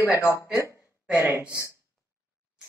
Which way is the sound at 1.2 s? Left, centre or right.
Right.